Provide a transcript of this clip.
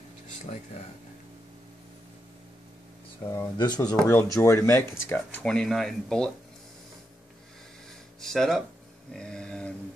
Just like that. So this was a real joy to make. It's got 29 bullet setup, and